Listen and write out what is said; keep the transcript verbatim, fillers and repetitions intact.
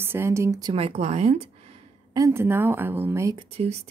Sending to my client. And now I will make two stitches.